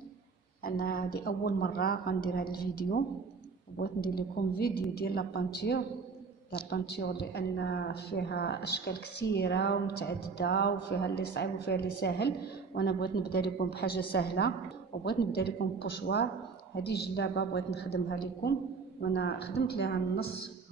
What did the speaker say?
أنا دي أول مرة غندير هذا الفيديو، بغيت ندير لكم فيديو ديال la peinture. La peinture لأن فيها اشكال كثيرة ومتعددة، وفيها اللي صعيب وفيها اللي ساهل، وأنا بغيت نبدا لكم بحاجة سهلة، وبغيت نبدا لكم pochoir. هذه جلابه بغيت نخدمها لكم، وأنا خدمت لها النص.